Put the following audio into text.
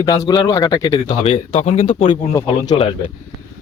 ব্রাঞ্চগুলোরও আগাটা কেটে দিতে হবে, তখন কিন্তু পরিপূর্ণ ফলন চলে আসবে।